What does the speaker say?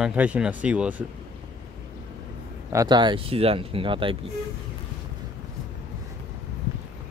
蛮开心的，452。啊，在汐止站停靠待避。